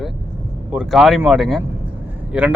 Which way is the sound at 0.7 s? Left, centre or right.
Centre.